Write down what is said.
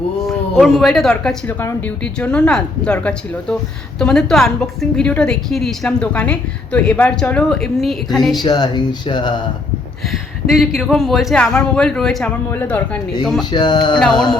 ওর মোবাইলটা দরকার ছিল, কারণ ডিউটির জন্য না দরকার ছিল। তো তোমাদের তো আনবক্সিং ভিডিওটা দেখিয়ে দিয়েছিলাম দোকানে। তো এবার চলো এমনি এখানে হিংসা হিংসা। দেখছি কীরকম বলছে, আমার মোবাইল রয়েছে, আমার মোবাইলের দরকার নেই। হিংসা। না, ওর।